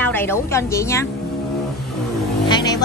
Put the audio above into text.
Đầy đủ cho anh chị nha. Hàng này.